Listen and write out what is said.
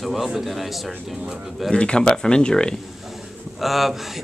So well, but then I started doing a little bit better. Did you come back from injury?